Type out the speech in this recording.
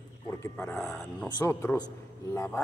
Porque para nosotros la